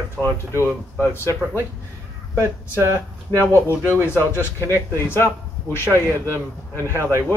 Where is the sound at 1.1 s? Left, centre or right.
Left.